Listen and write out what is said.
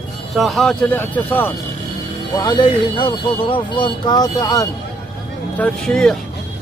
ساحات الاعتصام، وعليه نرفض رفضا قاطعا ترشيح.